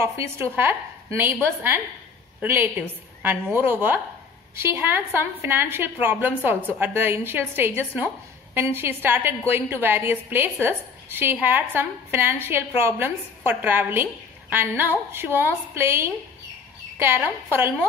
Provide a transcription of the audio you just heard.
Trophies to her neighbors and relatives. And moreover, she had some financial problems also at the initial stages. No, when she started going to various places, she had some financial problems for traveling, and now she was playing carom for almost